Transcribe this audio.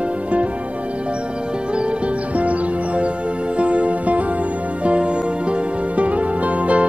(no speech)